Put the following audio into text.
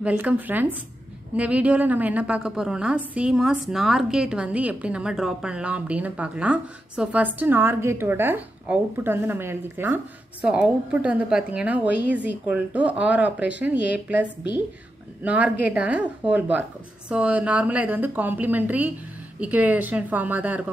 Welcome friends. இந்த வீடியோவில் நம்ம என்ன பார்க்க போகிறோம்னா சிமாஸ் நார் கேட் வந்து எப்படி நம்ம ட்ரா பண்ணலாம் அப்படின்னு பார்க்கலாம். ஸோ ஃபஸ்ட்டு நார் கேட்டோட அவுட்புட் வந்து நம்ம எழுதிக்கலாம். ஸோ அவுட்புட் வந்து பார்த்தீங்கன்னா y is equal to OR operation A plus B NOR கேட்டான whole bar. So நார்மலாக இது வந்து காம்ப்ளிமெண்ட்ரி இக்குவேஷன் ஃபார்மாக தான் இருக்கும்.